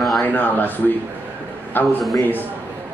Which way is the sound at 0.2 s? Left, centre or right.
Left.